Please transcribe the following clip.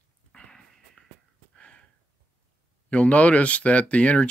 You'll notice that the